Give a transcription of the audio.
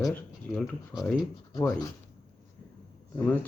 Equal to 5y। তার মানে।